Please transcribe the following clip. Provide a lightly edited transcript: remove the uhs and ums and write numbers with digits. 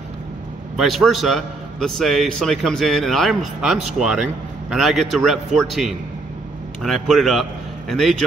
Vice versa, let's say somebody comes in and I'm squatting and I get to rep 14 and I put it up and they